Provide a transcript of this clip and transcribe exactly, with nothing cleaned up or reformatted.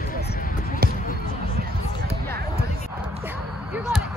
You got it.